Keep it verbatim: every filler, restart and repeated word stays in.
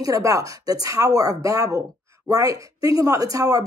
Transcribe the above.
About the Tower of Babel, right? Think about the Tower of